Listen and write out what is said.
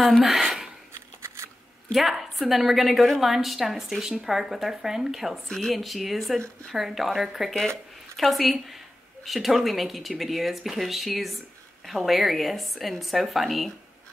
Yeah, so then we're gonna go to lunch down at Station Park with our friend Kelsey, and she is her daughter Cricket. Kelsey should totally make YouTube videos because she's hilarious and so funny.